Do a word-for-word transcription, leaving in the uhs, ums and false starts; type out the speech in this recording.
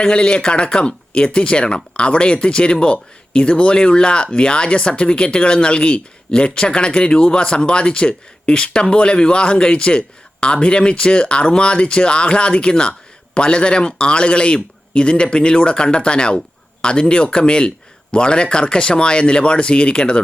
ങ്ങളിലേക്കടക്കം എത്തിച്ചേരണം. അവിടെ എത്തിച്ചേരുമ്പോൾ ഇതുപോലെയുള്ള വ്യാജ സർട്ടിഫിക്കറ്റുകൾ നൽകി ലക്ഷക്കണക്കിന് രൂപ സമ്പാദിച്ച് ഇഷ്ടം പോലെ വിവാഹം കഴിച്ച് അഭിരമിച്ച് അർമാദിച്ച് ആഹ്ലാദിക്കുന്ന പലതരം ആളുകളെയും ഇതിന്റെ പിന്നിലൂടെ കണ്ടെത്താനാവും. അതിന്റെയൊക്കെ മേൽ വളരെ കർക്കശമായ നിലപാട് സ്വീകരിക്കേണ്ടതുണ്ട്.